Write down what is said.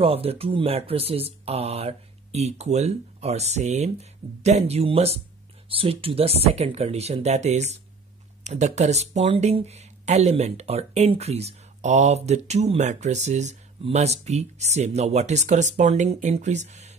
Of the two matrices are equal or same, then you must switch to the second condition, that is the corresponding element or entries of the two matrices must be same. Now what is corresponding entries?